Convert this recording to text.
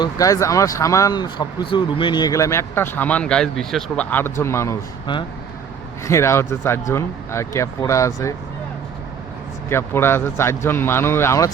Guys, আমার সামান সব কিছু রুমে নিয়ে গেলাম। একটা সামান গাইজ বিশ্বাস করবো 8 জন মানুষ, হ্যাঁ এরা হচ্ছে 4 জন, আর ক্যাপ পরা আছে, ক্যাপ পরা আছে 4 জন মানুষ। আমরা।